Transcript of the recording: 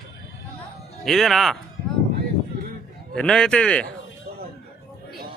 ఇదేనా? ఎన్నో అయితే ఇది?